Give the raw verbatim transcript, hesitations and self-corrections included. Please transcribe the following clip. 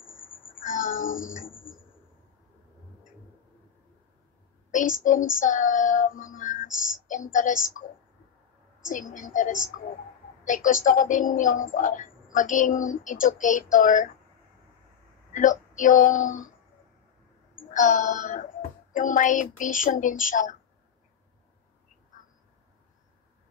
Um, based din sa mga s- interest ko, same interest ko. Like gusto ko din yung uh, maging educator, lo- yung uh, yung may vision din siya.